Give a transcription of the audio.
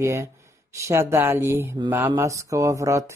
Siadali, mama z kołowrotkiem.